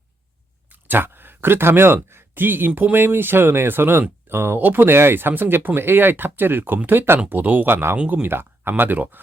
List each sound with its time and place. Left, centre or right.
0.7 s speech: right